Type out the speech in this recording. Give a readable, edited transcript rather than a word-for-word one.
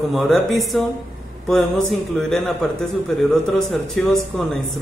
Como habrás visto, podemos incluir en la parte superior otros archivos con la instrucción.